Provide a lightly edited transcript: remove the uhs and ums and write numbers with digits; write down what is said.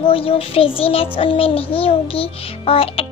वो यूँ फ्रिजीनेस उनमें नहीं होगी और।